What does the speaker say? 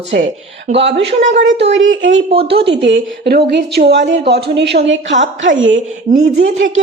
গবেষণাগারে তৈরি এই পদ্ধতিতে রোগীর চোয়ালের গঠনের সঙ্গে খাপ খাইয়ে নিজে থেকে।